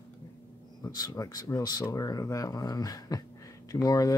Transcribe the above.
Looks like real silver out of that one. Two more of